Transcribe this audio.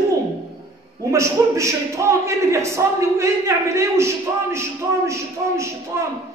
ومشغول بالشيطان، إيه اللي بيحصل لي وإيه نعمل إيه، والشيطان الشيطان الشيطان الشيطان.